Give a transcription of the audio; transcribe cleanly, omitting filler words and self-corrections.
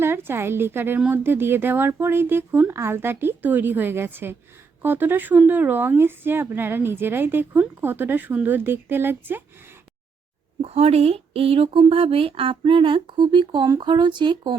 চায়ের লিকারের মধ্যে দিয়ে দেওয়ার পরেই দেখুন আলতাটি তৈরি হয়ে গেছে। কতটা সুন্দর রং এসছে, আপনারা নিজেরাই দেখুন কতটা সুন্দর দেখতে লাগছে। ঘরে এইরকমভাবে আপনারা খুবই কম খরচে কম।